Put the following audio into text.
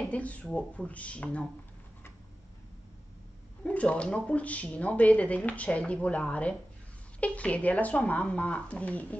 E del suo pulcino. Un giorno Pulcino vede degli uccelli volare e chiede alla sua mamma di